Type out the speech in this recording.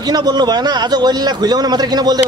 किन बोल्नु भएन? आज ओलीलाई खुल्याउन मात्रै किन बोल्दै?